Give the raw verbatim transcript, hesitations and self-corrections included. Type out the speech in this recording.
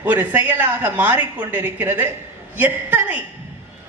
ஒரு செயலாக மாறிக்கொண்டிருக்கிறது. எத்தனை